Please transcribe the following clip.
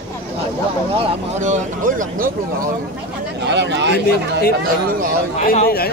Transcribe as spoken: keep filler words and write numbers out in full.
Đó là mà đưa nổi lòng nước luôn rồi. Nổi luôn rồi. Im im im luôn rồi. Im đi để.